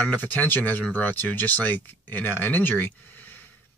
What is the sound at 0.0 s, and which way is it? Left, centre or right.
Speech, left.